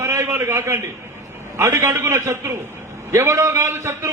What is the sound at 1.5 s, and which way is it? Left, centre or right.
A man's voice, right.